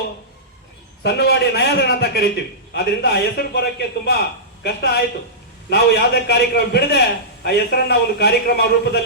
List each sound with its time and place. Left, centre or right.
1.0 s a man's voice: left